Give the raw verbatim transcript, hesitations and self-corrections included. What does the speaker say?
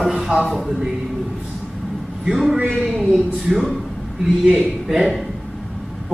Half of the lady moves. You really need to plie, bend.